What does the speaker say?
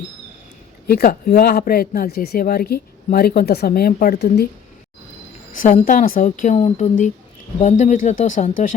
ఇక వివాహ ప్రయత్నాలు చేసేవారికి మరికొంత సమయం పడుతుంది. సంతాన సౌఖ్యం ఉంటుంది. బంధుమిత్రులతో సంతోషంగా.